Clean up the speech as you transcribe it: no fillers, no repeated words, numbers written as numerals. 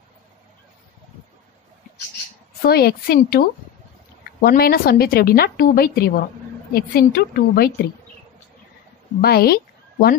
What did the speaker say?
So x into 1 minus 1 by 3 அப்படின்னா 2 by 3 வரும். X into 2 by 3 by 1.